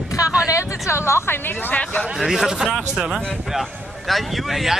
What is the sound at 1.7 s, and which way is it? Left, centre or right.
Speech, left.